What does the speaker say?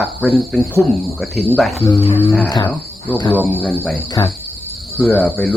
เป็นพุ่มกฐินไป อืมครับ เนาะรวบรวมกันไป ครับ เพื่อไป